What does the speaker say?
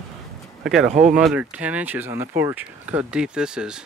I got a whole nother 10 inches on the porch. Look how deep this is.